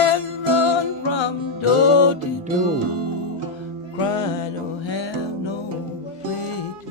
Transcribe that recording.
Run from door to door, crying, don't have no place.